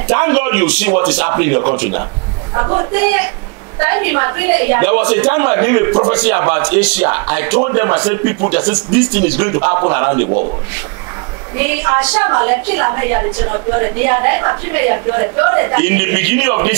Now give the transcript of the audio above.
Thank God you see what is happening in your country now. အခုသင်ရဲ့တိုင်းပြည်မှာတွေ့တဲ့အရာ There was a time I gave a prophecy about Asia. I told them, I said, people, that says this thing is going to happen around the world. ဒီအာရှမှာလည်းဖြစ်လာမယ့်အရာတွေကျွန်တော်ပြောတယ်နေရာတိုင်းမှာဖြစ်မယ့်အရာပြောတယ်ပြောတယ် In the beginning of this